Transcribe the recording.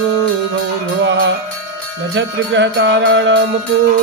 भवोद्भवः नक्षत्रग्रहताराणामपो।